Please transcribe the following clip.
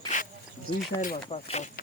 2 4 5 5 5।